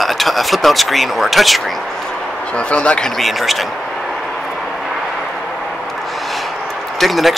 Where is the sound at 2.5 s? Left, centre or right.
Centre.